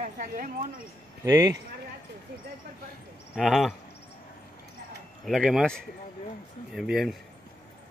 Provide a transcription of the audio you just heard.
Salió de mono y ¿Sí? Ajá. Hola, ¿qué más? Bien, bien.